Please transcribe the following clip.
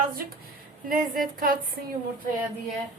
Birazcık lezzet katsın yumurtaya diye.